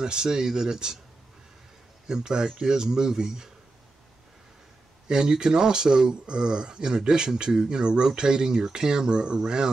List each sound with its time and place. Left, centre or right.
0.0 s speech: right
2.0 s speech: right
5.0 s speech: right